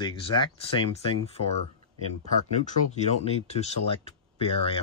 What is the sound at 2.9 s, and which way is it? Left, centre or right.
Speech, centre.